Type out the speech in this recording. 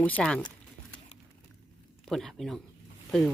ช้าง พุ่นอ่ะพี่น้อง พือ